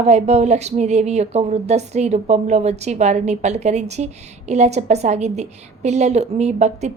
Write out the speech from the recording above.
వైభవ లక్ష్మీదేవి యొక్క వృద్ధ స్త్రీ రూపంలో వచ్చి వారిని పలకరించి ఇలా చెప్పసాగింది. పిల్లలు, మీ భక్తి.